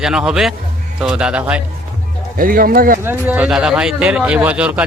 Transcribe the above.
হবে। তো দাদা ভাইদের এই বছরকার।